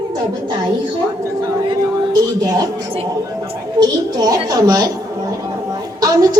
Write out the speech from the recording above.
তবে তাই হোক। এই দেখ, এই দেখ আমার, আমি তো।